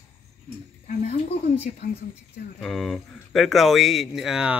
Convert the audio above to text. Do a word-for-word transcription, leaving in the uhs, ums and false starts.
다음에 한국 음식 방송 찍자 그래. អឺពេលក្រោយ។